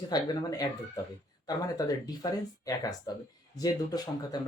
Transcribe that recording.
থাকবে না মানে 1 ধরতে হবে, তার মানে তাদের ডিফারেন্স 1 আসতে হবে। যে দুটো সংখ্যাতে আমরা